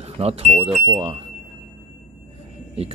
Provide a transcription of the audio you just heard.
然后头的话，一个。